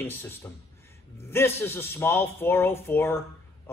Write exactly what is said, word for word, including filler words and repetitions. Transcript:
System. This is a small four oh four.